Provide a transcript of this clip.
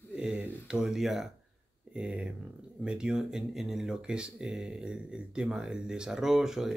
Todo el día metido en lo que es el tema del desarrollo.